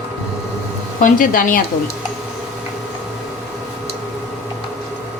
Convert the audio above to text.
கொஞ்சம் தனியாத்தூள்.